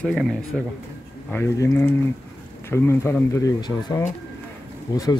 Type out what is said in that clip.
새거네요, 새거. 아, 여기는 젊은 사람들이 오셔서 옷을